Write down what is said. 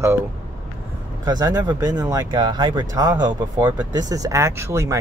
Because I've never been in like a hybrid Tahoe before, but this is actually my